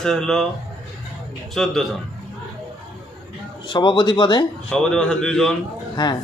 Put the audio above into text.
হলো 14 জন। সভাপতি পদে? সভাপতি পদে 2 জন। হ্যাঁ।